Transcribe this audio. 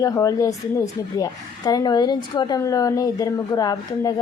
Hold చేస్తుంది విష్ణుప్రియ. తనని వదిలించుకోవటంలోనే ఇద్దరు ముగ్గురు ఆపుతుండగా.